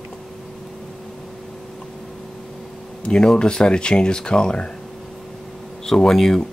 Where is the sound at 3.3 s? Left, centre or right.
Left.